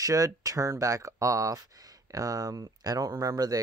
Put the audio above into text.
Should turn back off. I don't remember the